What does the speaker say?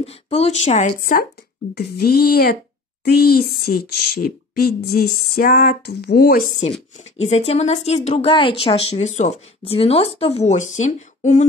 Получается 2058. И затем у нас есть другая чаша весов. 98 умножить.